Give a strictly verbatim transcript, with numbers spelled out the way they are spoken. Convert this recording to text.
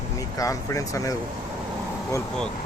నీ కాన్ఫిడెన్స్ అనేది కోల్పోవద్దు.